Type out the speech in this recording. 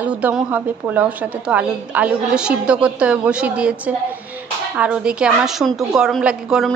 আলুর দমও হবে পোলাওর সাথে, তো আলুগুলো সিদ্ধ করতে বসিয়ে দিয়েছে। আর ওদিকে আমার শুন্টু গরম লাগে গরম।